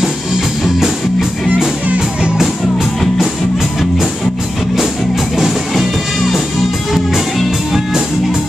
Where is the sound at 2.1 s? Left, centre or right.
Right.